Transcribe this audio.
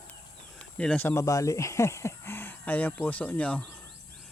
Hindi lang sa mabali. Ayan puso niya oh.